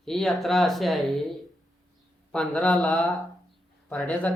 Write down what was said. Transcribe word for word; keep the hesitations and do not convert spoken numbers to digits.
ही यात्रा अशी आहे, पंधराला परड्याचा.